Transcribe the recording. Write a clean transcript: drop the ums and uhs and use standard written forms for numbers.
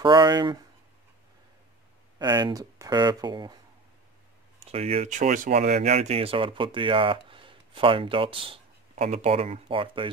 Chrome and purple. So you get a choice of one of them. The only thing is I've got to put the foam dots on the bottom like these.